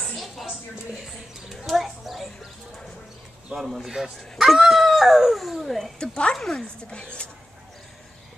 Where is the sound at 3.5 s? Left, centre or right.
Centre.